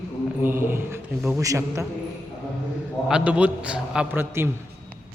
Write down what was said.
आणि तुम्ही बघू शकता, अद्भुत, अप्रतिम.